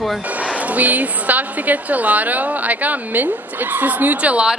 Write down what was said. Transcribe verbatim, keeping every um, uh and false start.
We stopped to get gelato. I got mint. It's this new gelato.